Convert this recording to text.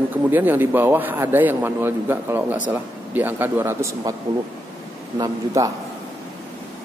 Kemudian yang di bawah ada yang manual juga kalau nggak salah di angka 246 juta.